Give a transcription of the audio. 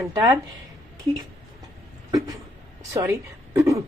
म्हणतात की, सॉरी.